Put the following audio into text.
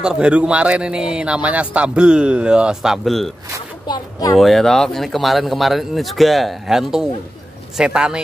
Terbaru kemarin ini namanya Stumble. Oh, Stumble. Oh ya toh, ini kemarin-kemarin ini juga hantu setane.